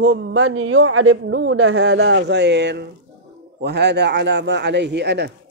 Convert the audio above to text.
Man yu'rib nunaha la ghair. Wa hadha ala ma alaihi ana.